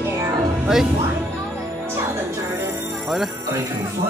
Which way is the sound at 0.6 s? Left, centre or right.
Centre.